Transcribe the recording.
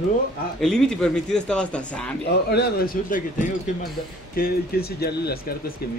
No, ah, El límite permitido estaba hasta Zambia. Ahora resulta que tengo que mandar, que enseñarle las cartas que me